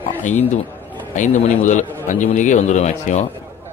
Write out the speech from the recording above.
5 மணி முதல் 5 மணிக்கே வந்துடும் மேக்ஸிமம்.